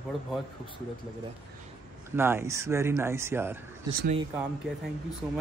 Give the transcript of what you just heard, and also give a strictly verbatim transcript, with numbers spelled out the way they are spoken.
बड़ा बहुत खूबसूरत लग रहा है। Nice, very nice यार, जिसने ये काम किया thank you so much.